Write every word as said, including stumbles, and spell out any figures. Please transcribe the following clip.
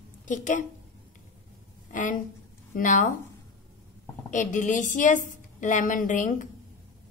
ठीक है। And now a delicious lemon drink.